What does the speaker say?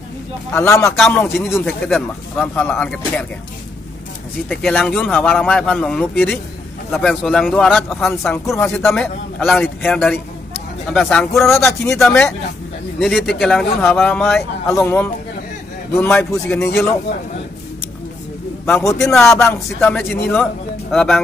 Alam akam along chinidun thekthedet ma, rat aphan la-an kether ke. Si Tekelangjun havar amei aphan nongno piri, lapen solangdo arat aphan sangkur aphan sitame alangli ther dari. Lapen sangkur arat ta chini tame, neli Tekelangjun havar amei along non dun meiphu si keningjelo. Bangphutin abang sitame chinilo, abang.